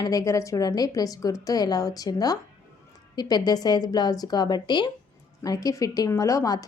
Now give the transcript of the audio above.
దగ్గర చూడండి ప్లస్ గుర్తు ఎలా వచ్చిందో. ఇది పెద్ద సైజు బ్లౌజ్ కాబట్టి మనకి ఫిట్టింగ్లో మాత్రం.